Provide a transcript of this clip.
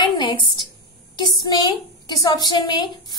And next किसमें, किस option में?